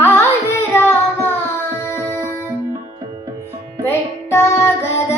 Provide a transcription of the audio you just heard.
Rama. ಪೆಟ್ಟಾಗದ.